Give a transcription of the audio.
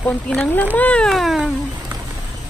Konti ng lamang.